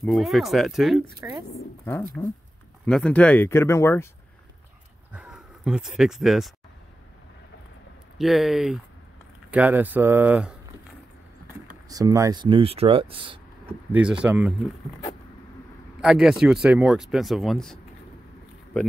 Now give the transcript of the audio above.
We will fix that too. Thanks, Chris. Uh-huh. Nothing to tell you. It could have been worse. Let's fix this. Yay. Got us some nice new struts. These are some, I guess you would say, more expensive ones. But